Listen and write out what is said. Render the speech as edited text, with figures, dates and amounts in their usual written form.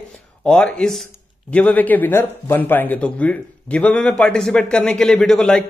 और इस give away के विनर बन पाएंगे। तो गिव अवे में पार्टिसिपेट करने के लिए वीडियो को लाइक।